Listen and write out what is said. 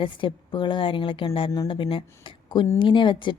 സ്റ്റെപ്പുകൾ കാര്യങ്ങളൊക്കെ ഉണ്ടായിരുന്നുകൊണ്ട് പിന്നെ കുഞ്ഞിനെ വെച്ചിട്ട്.